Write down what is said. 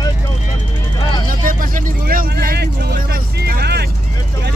90% ही घूमे, हम VIP घूम रहे हैं बस।